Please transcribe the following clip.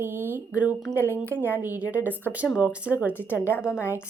ഈ ഗ്രൂപ്പിന്റെ ലിങ്ക് ഞാൻ വീഡിയോയുടെ ഡിസ്ക്രിപ്ഷൻ ബോക്സിൽ കൊടുത്തിട്ടുണ്ട്. അപ്പോൾ മാക്സിമം.